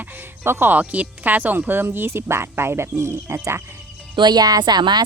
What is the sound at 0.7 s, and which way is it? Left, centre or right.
Speech, right.